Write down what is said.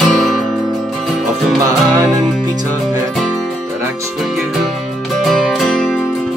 Of the man in Peterhead that acts for you.